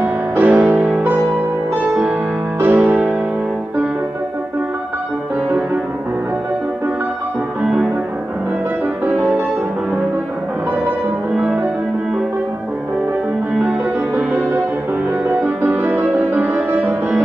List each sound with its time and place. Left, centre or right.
0.0 s music: right
7.6 s music: centre
11.3 s music: centre
14.1 s music: right